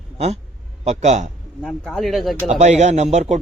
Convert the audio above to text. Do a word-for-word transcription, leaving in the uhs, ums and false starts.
ಹಾಂ, ಪಕ್ಕಾ? ನಾನು ಕಾಲು ಇಡೋ ಜಾಗದಲ್ಲಿ. ಅಪ್ಪ, ಈಗ ನಂಬರ್ ಕೊಟ್ಟು.